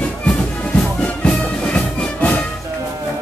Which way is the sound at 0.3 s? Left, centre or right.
Left.